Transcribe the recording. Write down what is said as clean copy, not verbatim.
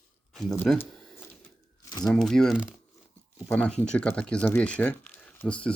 Dzień dobry. Zamówiłem u pana Chińczyka takie zawiesie do scyzoryka.